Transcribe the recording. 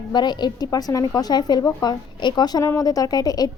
একবারে 80% আমি কষায় ফেলবো। এই কষানোর মধ্যে তরকারিটা।